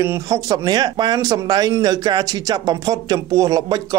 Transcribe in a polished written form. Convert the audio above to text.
ង60នាក់បានសម្ដែងនៅការឈឺចាប់បំផុតចំពោះល្បិចក